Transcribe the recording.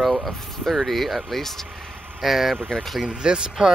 Row of 30 at least. And we're gonna clean this part.